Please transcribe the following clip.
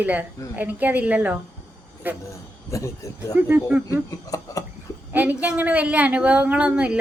എനിക്കതില്ലല്ലോ. എനിക്കങ്ങനെ വലിയ അനുഭവങ്ങളൊന്നും.